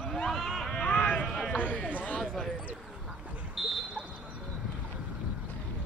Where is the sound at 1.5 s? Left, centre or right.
Left.